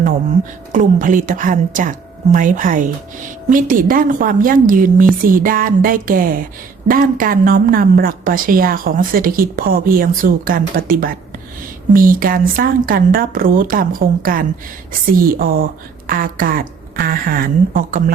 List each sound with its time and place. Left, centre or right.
0.7 s a woman's voice: right